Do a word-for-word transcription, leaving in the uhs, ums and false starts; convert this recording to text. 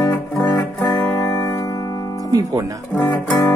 ก็มีผลนะ